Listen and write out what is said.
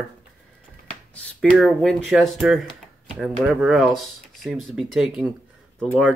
Speer, Winchester, and whatever else seems to be taking the large.